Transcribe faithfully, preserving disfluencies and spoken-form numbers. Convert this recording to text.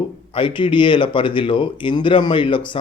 ఐటీడీఏల పరిధిలో ఇందిరమ్మ ఇళ్లకు.